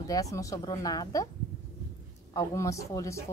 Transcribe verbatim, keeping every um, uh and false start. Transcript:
Dessa não sobrou nada. Algumas folhas foram.